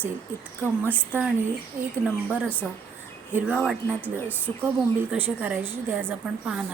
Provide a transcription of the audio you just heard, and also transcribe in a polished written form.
इतकं मस्त आणि एक नंबर असं हिरव्या वाटणातलं सुकं बोंबील कसे करायचे ते आज आपण पाहणार.